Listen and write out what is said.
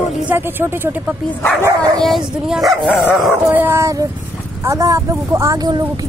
Lisa के छोटे छोटे पपीज आने वाले हैं इस दुनिया में। तो यार अगर आप लोगों को आगे उन लोगों की।